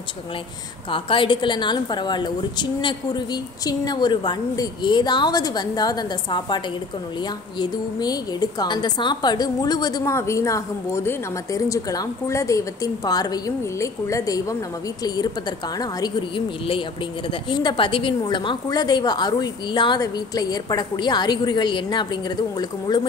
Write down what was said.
வச்சுக்கோங்களேன். காக்கா எடுக்கலைனாலும் பரவாயில்ல, ஒரு சின்ன குருவி, சின்ன ஒரு வண்டு ஏதாவது வந்தாவது அந்த சாப்பாட்டை எடுக்கணும் இல்லையா? எதுவுமே எடுக்காம அந்த சாப்பாடு முழுவதுமாக வீணாகும் போது நம்ம தெரிஞ்சுக்கலாம், குல தெய்வத்தின் பார்வையும் இல்லை, குல தெய்வம் நம்ம வீட்டில் இருப்பதற்கான அறிகுறியும் இல்லை அப்படிங்கிறத. இந்த பதிவின் மூலமாக குலதெய்வ அருள் இல்லாத வீட்டில் ஏற்படக்கூடிய அறிகுறிகள் என்ன அப்படிங்கிறது உங்களுக்கு முழுமை.